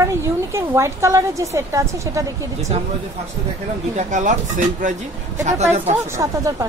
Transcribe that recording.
আমি ইউনিকের হোয়াইট কালারের যে সেটটা আছে সেটা দেখিয়ে দিচ্ছি। যেটা আমরা যে ফার্স্টে দেখালাম, দুইটা কালার সেম প্রাইসই। এটার প্রাইসটা 7500।